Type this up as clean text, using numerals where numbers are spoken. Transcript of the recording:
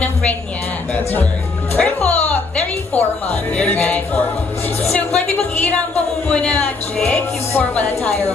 Ng friend niya. That's right. Pero very formal. Very, very right? formal. So, pwede bang irampa mo muna, Jake, yung formal attire?